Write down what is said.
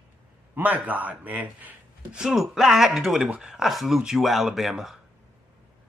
My God, man. Salute. I had to do it. I salute you, Alabama.